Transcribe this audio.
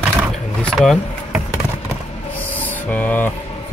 And this one, so.